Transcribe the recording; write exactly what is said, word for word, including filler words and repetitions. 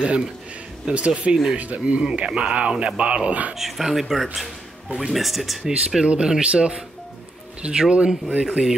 I'm, I'm still feeding her. She's like, mm, got my eye on that bottle. She finally burped, but we missed it. You spit a little bit on yourself? Just drooling? Let me clean you.